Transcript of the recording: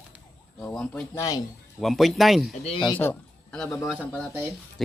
Oh, 1.9. 1.9. E di, Tanso. ano, babawasan pa natin?